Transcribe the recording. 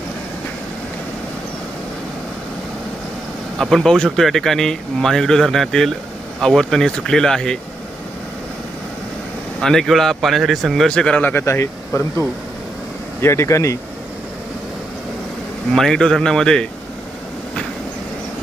आपण पाहू शकतो या ठिकाणी माणिकडोह धरणातील आवर्तन हे सुटलेलं आहे. अनेक वेळा पाण्यासाठी संघर्ष करावा लागत आहे, परंतु या ठिकाणी माणिकडोह धरणामध्ये.